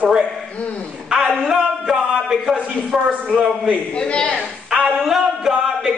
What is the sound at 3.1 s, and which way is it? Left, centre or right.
Speech, right.